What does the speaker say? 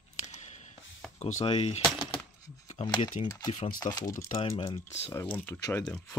Because I'm getting different stuff all the time and I want to try them.